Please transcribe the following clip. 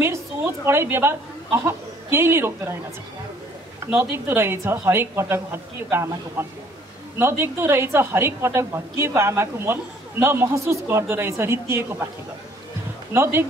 उमेर, सोच, पढाइ, व्यवहार अह केहीले रोक्दो रहेनछ। नदेख्दो रहेछ हरेक पटक भत्किएको आमाको मन, नदेख्दो रहेछ हरेक पटक भत्किएको आमाको मन, न महसुस गर्दो रहेछ रित्तिएको पाठेघर, नदेख्दो।